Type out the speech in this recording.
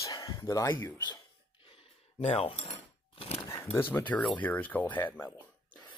That I use. Now, this material here is called hat metal.